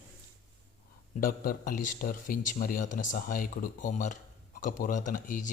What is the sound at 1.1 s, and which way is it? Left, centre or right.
A man's voice, left.